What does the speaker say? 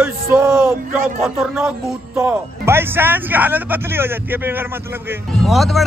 सब क्या खतरनाक भूत था भाई। साइंस की हालत पतली हो जाती है बगैर मतलब के। बहुत बड़ा।